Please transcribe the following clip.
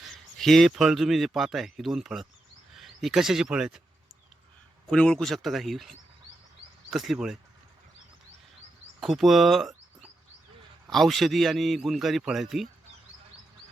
हे फळ तुम्ही जे पाहताय, ही दोन फळं, ही कशाची फळं आहेत? कोणी ओळखू शकता का ही कसली फळं आहे? खूप औषधी आणि गुणकारी फळं आहेत ही.